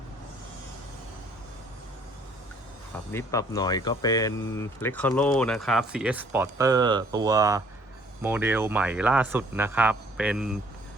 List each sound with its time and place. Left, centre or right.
3.1 s speech: centre